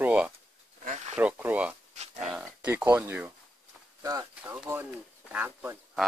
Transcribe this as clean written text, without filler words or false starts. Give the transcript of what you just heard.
รัว ครอบครัวกี่คนอยู่ ก็สองคนสามคน